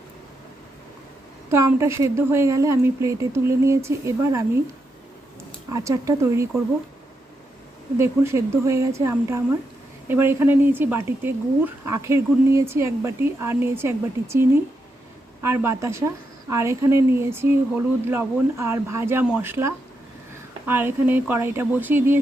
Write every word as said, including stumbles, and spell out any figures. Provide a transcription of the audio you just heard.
তো আমটা সেদ্ধ হয়ে গেলে আমি প্লেটে তুলে নিয়েছি। এবার আমি আচারটা তৈরি করব। দেখুন সেদ্ধ হয়ে গেছে আমটা আমার। এবার এখানে নিয়েছি বাটিতে গুড়, আখের গুড় নিয়েছি এক বাটি, আর নিয়েছি এক বাটি চিনি আর বাতাসা, আর এখানে নিয়েছি হলুদ, লবণ আর ভাজা মশলা। আর এখানে কড়াইটা বসিয়ে দিয়ে।